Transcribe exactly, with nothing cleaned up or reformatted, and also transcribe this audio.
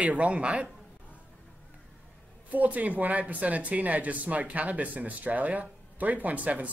You're wrong, mate. fourteen point eight percent of teenagers smoke cannabis in Australia. three point seven.